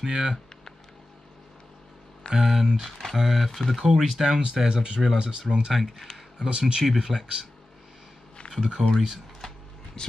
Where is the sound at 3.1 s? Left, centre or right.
Centre.